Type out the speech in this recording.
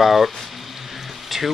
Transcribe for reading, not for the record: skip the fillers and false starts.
About 2